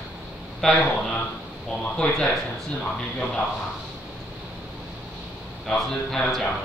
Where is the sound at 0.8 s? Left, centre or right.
Centre.